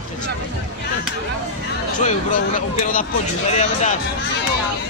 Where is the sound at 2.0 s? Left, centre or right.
Left.